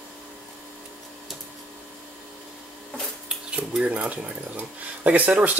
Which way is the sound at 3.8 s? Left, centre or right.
Right.